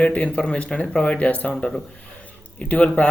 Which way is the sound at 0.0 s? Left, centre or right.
Centre.